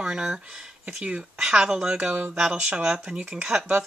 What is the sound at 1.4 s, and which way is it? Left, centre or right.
Speech, centre.